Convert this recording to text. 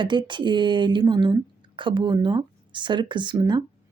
Adet limonun kabuğunu, sarı kısmını.